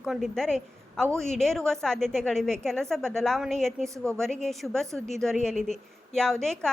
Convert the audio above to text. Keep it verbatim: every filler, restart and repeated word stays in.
ಕೊಂಡಿದ್ದರೆ ಅವು ಈಡೇರುವ ಸಾಧ್ಯತೆಗಳಿವೆ. ಕೆಲಸ ಬದಲಾವಣೆಗೆ ಯತ್ನಿಸುವವರಿಗೆ ಶುಭ ಸುದ್ದಿ ದೊರೆಯಲಿದೆ. ಯಾವುದೇ.